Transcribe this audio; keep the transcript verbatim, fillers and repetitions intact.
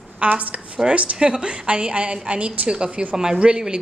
Ask first. I need, I, I need to a few from my really, really